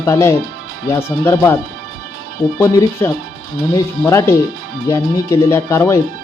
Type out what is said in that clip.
आल्या आहेत. या संदर्भात उपनिरीक्षक मुनेश मराठे यांनी केलेल्या कारवाईत.